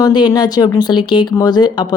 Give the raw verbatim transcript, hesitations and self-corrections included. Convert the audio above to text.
வந்து என்னாச்சு அப்படின்னு சொல்லி கேட்கும்போது அப்போ.